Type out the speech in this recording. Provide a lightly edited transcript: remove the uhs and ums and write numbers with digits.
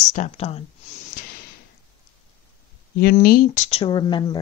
Stepped on. You need to remember.